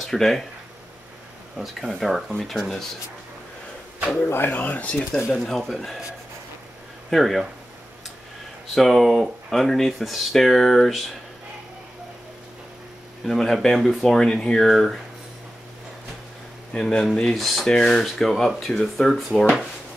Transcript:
Yesterday. Oh, it's kind of dark. Let me turn this other light on and see if that doesn't help it. There we go. So underneath the stairs, and I'm gonna have bamboo flooring in here, and then these stairs go up to the third floor.